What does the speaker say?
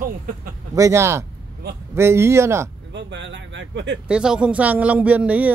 Về nhà? Về Ý Yên à? Vâng, về lại về quê. Thế sao không sang Long Biên đấy?